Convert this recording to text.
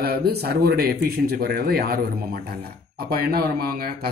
அதாவது சர்வருடைய எஃபிஷியன்சி குறையிறத யாரும் விரும்ப மாட்டாங்க. அப்போ என்ன விரும்புவாங்க?